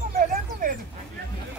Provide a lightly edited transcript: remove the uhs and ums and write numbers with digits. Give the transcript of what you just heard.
Com medo, é com medo.